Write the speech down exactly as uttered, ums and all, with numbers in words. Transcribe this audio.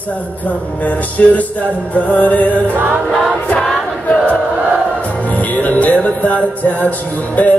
Saw it coming and I should've started running. Long, long time ago. Yeah, I never thought I'd doubt you.